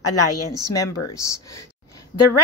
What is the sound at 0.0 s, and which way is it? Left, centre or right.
Speech, left.